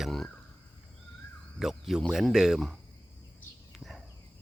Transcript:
ยัง ดกอยู่เหมือนเดิม